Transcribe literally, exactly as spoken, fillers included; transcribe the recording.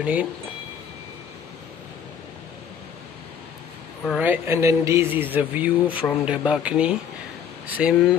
Unit. Alright, and then this is the view from the balcony. Same.